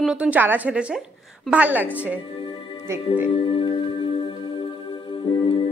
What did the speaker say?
নতুন চারা ছেড়েছে, ভাল লাগছে দেখতে।